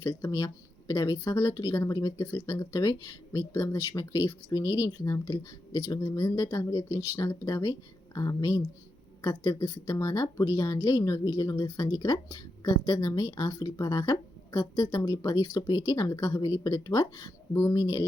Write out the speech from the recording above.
செலுத்தமையா. பிதாவே, சகல துதி கன மகிமைக்கு செலுத்துங்க கர்த்தாவே. மீட்பரும் ரட்சகருமாகிய இயேசு கிறிஸ்துவின் நீதியின் நாமத்தில் இந்த ஜெபங்களை மிகுந்த தாழ்மையுடன் பிதாவே, ஆமென். கர்த்தருக்கு சித்தமான புதிய ஆண்டில் இன்னொரு வீடியோவில் உங்களை சந்திக்கிறேன். கர்த்தர் நம்மை ஆசீர்வதிப்பாராக. கர்த்தர் தம்முடைய பரிசுத்த புயத்தை நம்மளுக்காக வெளிப்படுத்துவார். பூமியின்.